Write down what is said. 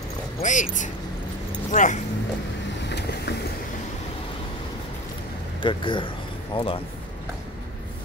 Wait. Bruh. Good girl. Hold on.